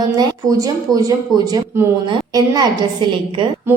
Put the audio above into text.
110003 എന്ന അഡ്രസ്സിലേക്ക്.